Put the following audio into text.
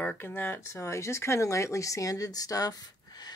Darken that, so I just kind of lightly sanded stuff.